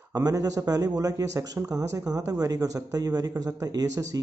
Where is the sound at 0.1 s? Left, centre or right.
Right.